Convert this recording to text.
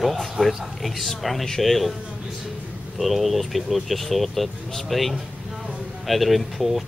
Off with a Spanish ale for all those people who just thought that Spain either import